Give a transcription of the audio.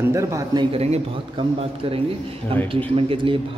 अंदर बात नहीं करेंगे, बहुत कम बात करेंगे हम ट्रीटमेंट के लिए।